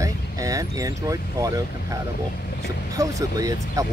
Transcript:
And Android Auto compatible. Supposedly it's